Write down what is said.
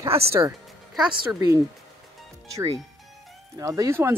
Castor bean tree. Now these ones